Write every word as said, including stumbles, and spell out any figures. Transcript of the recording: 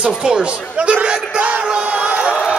Of course, the Red Baron!